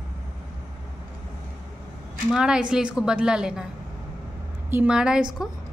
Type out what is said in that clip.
मारा इसलिए इसको बदला लेना है, ये मारा इसको।